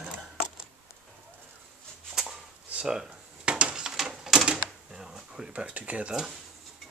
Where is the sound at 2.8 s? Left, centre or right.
Centre.